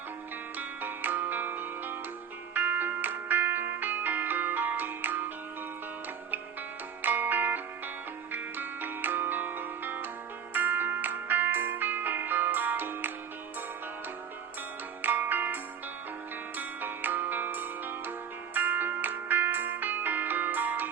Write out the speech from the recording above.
(no speech)